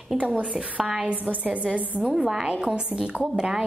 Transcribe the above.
Então você faz, você às vezes não vai conseguir cobrar.